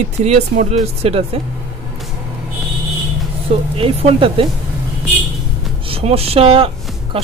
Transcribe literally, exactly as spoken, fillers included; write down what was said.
Three S মডেলের set আছে। So এই ফোনটাতে সমস্যা।